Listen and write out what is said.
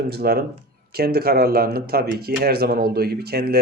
Yatırımcıların kendi kararlarını tabii ki her zaman olduğu gibi kendileri